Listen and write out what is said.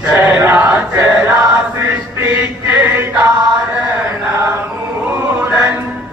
चराचरा सृष्टि के कारणमूदन।